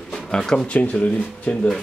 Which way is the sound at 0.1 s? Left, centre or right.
Centre.